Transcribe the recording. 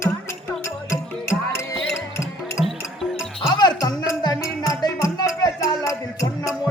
அவர் தன்னந்தனி நடை வண்ண பேச்சால் அதில் சொன்ன.